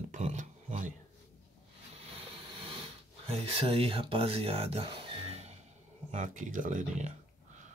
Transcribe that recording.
Pronto, aí. É isso aí, rapaziada. Aqui, galerinha.